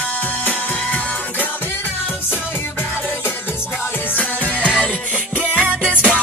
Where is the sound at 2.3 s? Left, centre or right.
Left.